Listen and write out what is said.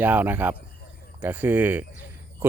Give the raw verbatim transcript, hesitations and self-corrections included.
ยาวนะครับ ก็คือ